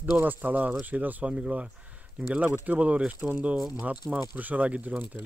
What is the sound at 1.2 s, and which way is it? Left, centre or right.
Speech, right.